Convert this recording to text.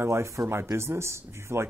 My life for my business, if you feel like